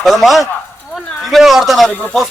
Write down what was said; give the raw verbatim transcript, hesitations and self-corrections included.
కదమ్మా, ఇవే వాడుతున్నారు ఇప్పుడు.